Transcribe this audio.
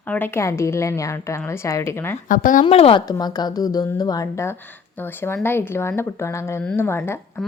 അവിടെ ക്യാൻറ്റീനിൽ തന്നെയാണ് കേട്ടോ ഞങ്ങൾ ചായ കുടിക്കണേ. അപ്പോൾ നമ്മൾ പാത്തുമ്മാക്ക് അതും ഇതൊന്നും വേണ്ട, ദോശ വേണ്ട, ഇഡ്ഡലി വേണ്ട, പുട്ട് വേണ്ട, അങ്ങനെ ഒന്നും വേണ്ട.